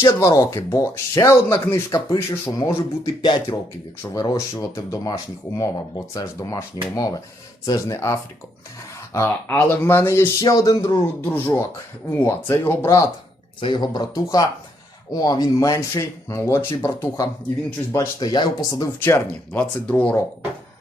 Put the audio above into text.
Ще 2 роки, бо ще одна книжка пише, що може бути 5 років, якщо вирощувати в домашніх умовах, бо це ж домашні умови, це ж не Африка. Але в мене є ще один дружок. О, це його брат, це його братуха. О, він менший, молодший братуха. І він щось, бачите, я його посадив в червні 22-го року.